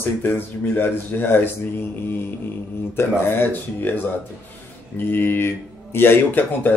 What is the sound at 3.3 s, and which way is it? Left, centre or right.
Speech, left.